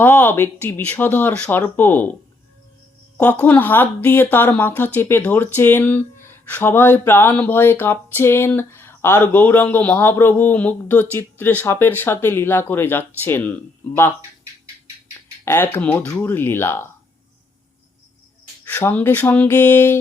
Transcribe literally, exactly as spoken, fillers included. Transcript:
সব একটি বিষধর সর্প কখন হাত দিয়ে তার মাথা চেপে ধরছেন, সবাই প্রাণ ভয়ে কাঁপছেন, আর গৌরাঙ্গ মহাপ্রভু মুগ্ধ চিত্রে সাপের সাথে লীলা করে যাচ্ছেন। বাহ, এক মধুর লীলা। সঙ্গে সঙ্গে।